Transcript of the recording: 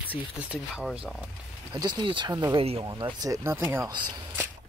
See if this thing powers on. I just need to turn the radio on, that's it, nothing else.